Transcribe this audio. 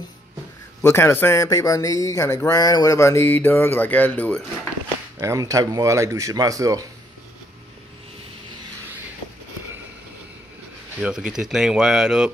What kind of sandpaper I need, kind of grind, whatever I need done, because I got to do it. And I'm the type of more I like to do shit myself. Yeah, if I get this thing wired up.